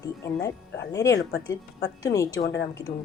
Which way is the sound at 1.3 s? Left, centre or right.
Left.